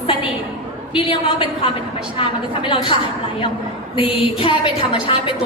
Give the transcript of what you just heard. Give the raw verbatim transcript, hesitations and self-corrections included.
เสน่ห์ที่เรียกว่าเป็นความเป็นธรรมชาติมันก็ทำให้เรา shine bright ออกมา นี่แค่เป็นธรรมชาติเป็นตัว